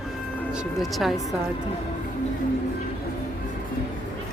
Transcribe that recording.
Şurada çay saati.